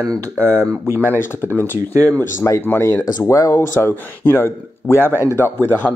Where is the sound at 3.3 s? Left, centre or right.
Left.